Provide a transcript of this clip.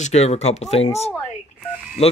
Just go over a couple things.